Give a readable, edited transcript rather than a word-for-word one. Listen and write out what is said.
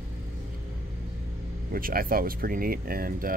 which I thought was pretty neat, and